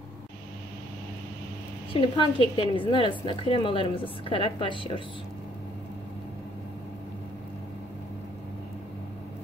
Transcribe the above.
Şimdi pankeklerimizin arasına kremalarımızı sıkarak başlıyoruz.